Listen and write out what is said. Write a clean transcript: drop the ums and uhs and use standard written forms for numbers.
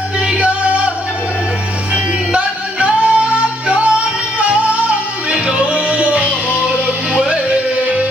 Begun, but now I've gone and thrown it all away.